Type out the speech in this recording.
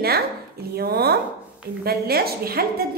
اليوم نبلش بحل.